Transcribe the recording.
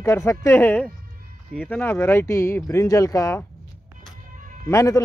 कर सकते हैं कि इतना वैरायटी ब्रिंजल का। मैंने तो